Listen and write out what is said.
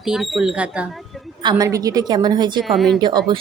কলকাতা। আমার ভিডিওটা কেমন হয়েছে কমেন্টে অবশ্যই।